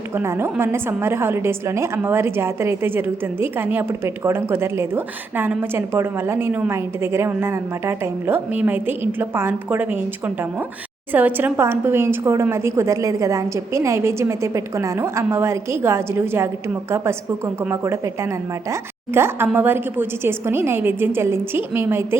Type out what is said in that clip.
పెట్టుకున్నాను. మొన్న సమ్మర్ హాలిడేస్లోనే అమ్మవారి జాతర అయితే జరుగుతుంది. కానీ అప్పుడు పెట్టుకోవడం కుదరలేదు. నానమ్మ చనిపోవడం వల్ల నేను మా ఇంటి దగ్గరే ఉన్నాను అనమాట. ఆ టైంలో మేమైతే ఇంట్లో పాన్పు కూడా వేయించుకుంటాము. ఈ సంవత్సరం పాన్పు వేయించుకోవడం అది కుదరలేదు కదా అని చెప్పి నైవేద్యం అయితే పెట్టుకున్నాను. అమ్మవారికి గాజులు, జాకెట్టు ముక్క, పసుపు, కుంకుమ కూడా పెట్టాను అనమాట. ఇంకా అమ్మవారికి పూజ చేసుకుని నైవేద్యం చెల్లించి మేమైతే.